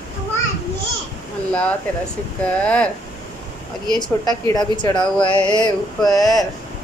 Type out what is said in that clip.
अल्लाह तेरा शुक्र। और ये छोटा कीड़ा भी चढ़ा हुआ है ऊपर।